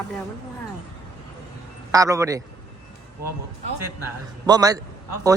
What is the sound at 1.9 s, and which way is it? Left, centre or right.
Speech, centre.